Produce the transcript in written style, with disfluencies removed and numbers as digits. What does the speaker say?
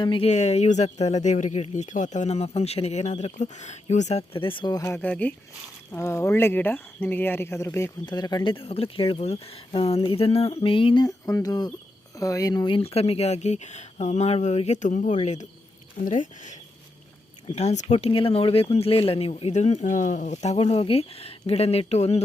ನಮಗೆ ಯೂಸ್ ಆಗ್ತದಲ್ಲ ದೇವರಿಗೆ ಇಡಲಿಕ್ಕೆ ಅಥವಾ ನಮ್ಮ ಫಂಕ್ಷನಿಗೆ ಏನಾದ್ರಕ್ಕೂ ಯೂಸ್ ಆಗ್ತದೆ. ಸೊ ಹಾಗಾಗಿ ಒಳ್ಳೆ ಗಿಡ ನಿಮಗೆ ಯಾರಿಗಾದರೂ ಬೇಕು ಅಂತಂದರೆ ಖಂಡಿತವಾಗಲೂ ಕೇಳ್ಬೋದು. ಇದನ್ನು ಮೇಯ್ನ್ ಒಂದು ಏನು ಇನ್ಕಮಿಗಾಗಿ ಮಾಡುವವರಿಗೆ ತುಂಬ ಒಳ್ಳೆಯದು. ಅಂದರೆ ಟ್ರಾನ್ಸ್ಪೋರ್ಟಿಂಗ್ ಎಲ್ಲ ನೋಡಬೇಕು ಅಂತಲೇ ಇಲ್ಲ, ನೀವು ಇದನ್ನು ತಗೊಂಡು ಹೋಗಿ ಗಿಡ ನೆಟ್ಟು ಒಂದು.